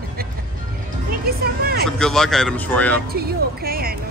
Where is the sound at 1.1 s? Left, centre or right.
Right.